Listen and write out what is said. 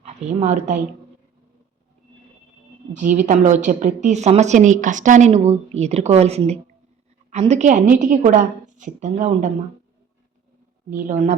అవే మారుతాయి. జీవితంలో వచ్చే ప్రతి సమస్యని, కష్టాన్ని నువ్వు ఎదుర్కోవాల్సిందే. అందుకే అన్నిటికీ కూడా సిద్ధంగా ఉండమ్మా. నీలో ఉన్న